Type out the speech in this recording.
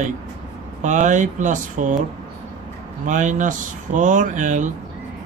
Pi plus 4 minus 4L.